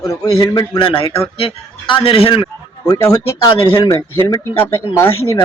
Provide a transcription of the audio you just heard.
ওই হেলমেটগুলো না, এটা হচ্ছে কাঁধের হেলমেট, ওইটা হচ্ছে কাঁধের হেলমেট। হেলমেট কিন্তু আপনাকে মাস্টলি।